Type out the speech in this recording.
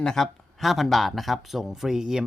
นะครับ 5,000 บาทนะครับ ส่งฟรี